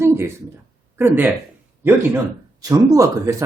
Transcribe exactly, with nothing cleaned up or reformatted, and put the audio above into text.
되어 있습니다. 그런데 여기는 정부와 그 회사.